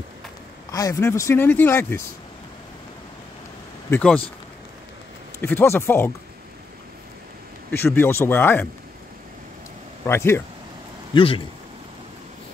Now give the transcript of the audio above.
I have never seen anything like this. Because if it was a fog, it should be also where I am. Right here, usually.